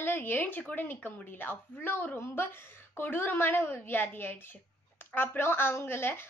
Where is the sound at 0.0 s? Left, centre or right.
Left.